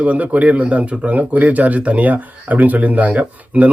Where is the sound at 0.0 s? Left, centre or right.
Right.